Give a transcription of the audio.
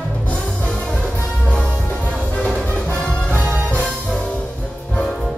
(no speech)